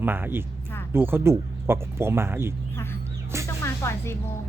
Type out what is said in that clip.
หมาอีก ค่ะ ดูเขาดุกว่าหมาอีก ค่ะพี่ต้องมาก่อน4 โมง.